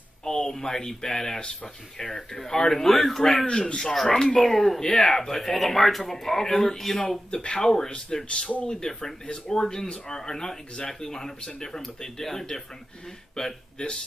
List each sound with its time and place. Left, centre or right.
0.2 s speech: centre
3.4 s speech: left; by 7.0 s centre
7.2 s speech: left